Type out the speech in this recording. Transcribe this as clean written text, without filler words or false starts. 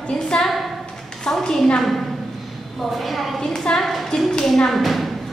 Chính xác. 6 chia 5. 1,2. Chính xác. 9 chia 5.